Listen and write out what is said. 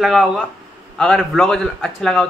लगा होगा। अगर व्लॉग अच्छा लगा हो।